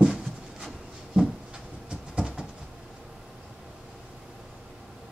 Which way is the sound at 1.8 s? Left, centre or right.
Centre.